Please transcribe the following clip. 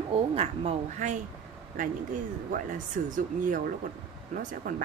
Ố ngả màu hay là những cái gọi là sử dụng nhiều nó sẽ còn.